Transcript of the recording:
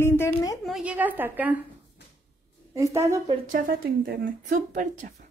El internet no llega hasta acá. Está súper chafa tu internet, súper chafa.